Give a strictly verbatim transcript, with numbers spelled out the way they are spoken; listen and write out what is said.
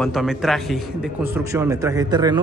Cuanto a metraje de construcción, metraje de terreno.